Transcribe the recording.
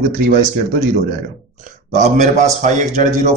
3y square तो zero हो जाएगा। तो अब मेरे पास 5xz0,